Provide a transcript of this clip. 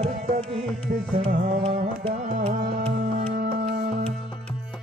का गीत सुनावांगा।